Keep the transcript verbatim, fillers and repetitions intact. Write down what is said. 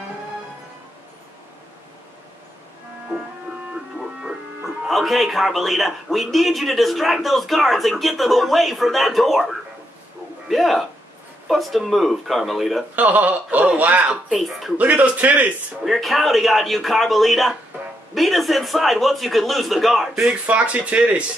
Okay, Carmelita, we need you to distract those guards and get them away from that door. Yeah. Bust a move, Carmelita. Oh, oh wow. Face, Cooper. Look at those titties. We're counting on you, Carmelita. Meet us inside once you can lose the guards. Big foxy titties.